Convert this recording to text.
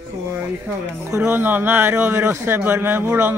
Koronaen er over oss, Barmen. Hvordan